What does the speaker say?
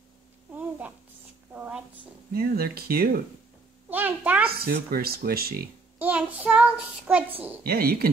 That's squishy. Yeah, they're cute. Yeah, that's super squishy. And so squishy. Yeah, you can.